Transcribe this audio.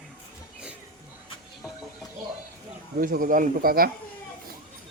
જોઈ શકો છો આ નટુ કાકા.